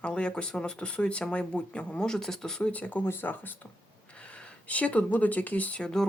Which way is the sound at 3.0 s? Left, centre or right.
Left.